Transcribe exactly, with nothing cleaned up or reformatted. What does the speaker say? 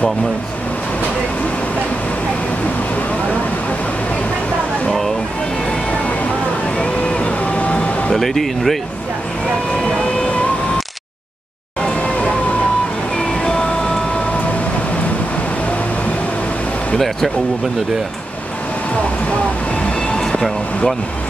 Performance. Oh, the lady in red. You know, expect old woman today. Gone.